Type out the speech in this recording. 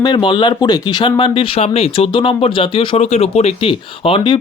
মল্লারপুরে কিষাণ মান্ডির সামনেই 14 নম্বর জাতীয় সড়কের ওপর একটি অন।